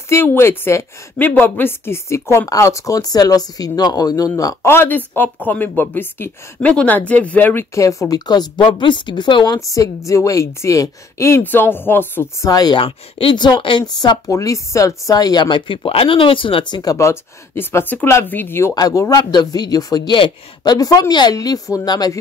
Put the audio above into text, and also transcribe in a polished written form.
Still wait, me Bobrisky still come out, come tell us if he know or no know. All this upcoming Bobrisky, make una dey very careful, because Bobrisky, before he want take the way there, he don't hustle tire, he don't enter police cell tire, my people. I don't know what you think about this particular video. I go wrap the video for here, but before me I leave for now, my people.